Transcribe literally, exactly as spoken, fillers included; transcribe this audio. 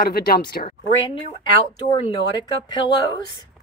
Out of a dumpster. Brand new outdoor Nautica pillows.